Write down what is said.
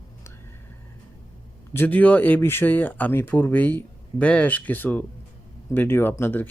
যদিও এ বিষয়ে আমি পূর্বেই বেশ কিছু ভিডিও আপনাদেরকে।